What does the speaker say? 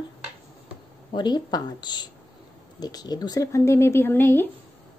और ये 5। देखिए दूसरे फंदे में भी हमने ये।